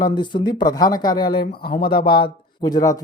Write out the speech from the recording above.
అందిస్తుంది. ప్రధాన కార్యాలయం అహ్మదాబాద్, గుజరాత్.